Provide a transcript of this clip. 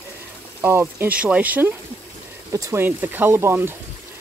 Of insulation between the Colorbond.